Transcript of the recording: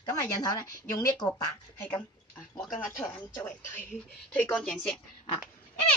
咁啊，然後咧用呢個把係咁啊，我剛剛推周圍推推乾淨先啊。因為。